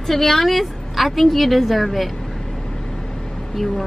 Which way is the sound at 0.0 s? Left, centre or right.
Centre.